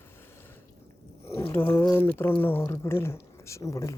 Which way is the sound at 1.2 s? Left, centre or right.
Centre.